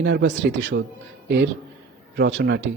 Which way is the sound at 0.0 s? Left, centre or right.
Right.